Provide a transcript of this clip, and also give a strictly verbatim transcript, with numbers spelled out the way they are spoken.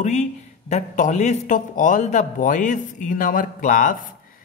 The tallest of all the boys in our class.